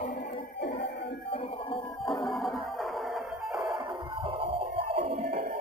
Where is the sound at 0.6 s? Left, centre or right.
Left.